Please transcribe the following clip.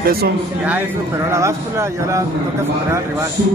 Peso. Ya superó la báscula y ahora toca superar al rival.